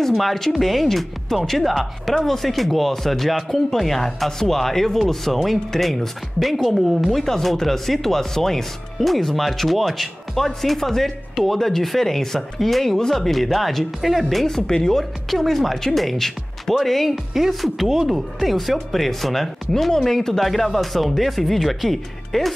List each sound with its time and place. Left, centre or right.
0.2 s speech: centre
14.7 s speech: left
15.0 s speech: centre
17.1 s speech: centre